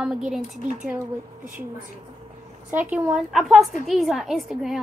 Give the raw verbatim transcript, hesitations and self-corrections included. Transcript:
I'm gonna get into detail with the shoes. Second one, I posted these on Instagram.